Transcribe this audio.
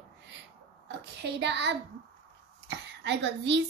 Okay, now I got these.